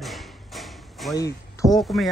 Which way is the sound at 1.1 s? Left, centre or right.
Centre.